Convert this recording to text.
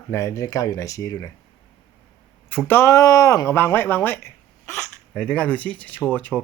ไหนเลข9อยู่ไหนชี้ดูหน่อย ถูกต้องเอาวางไว้วางไว้ ไหนเลข9ดูชี้โชว์โชว์